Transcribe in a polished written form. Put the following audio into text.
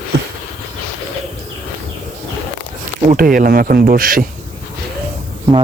উঠে গেলাম এখন বড়শি।